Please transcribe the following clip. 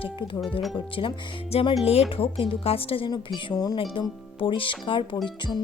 একটু ধরে ধরে করছিলাম যে আমার লেট হোক, কিন্তু কাজটা যেন ভীষণ একদম পরিষ্কার পরিচ্ছন্ন।